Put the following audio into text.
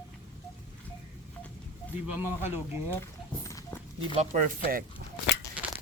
Di ba mga kalugit? Di ba perfect?